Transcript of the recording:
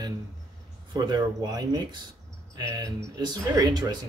And for their wine mix, and it's very interesting.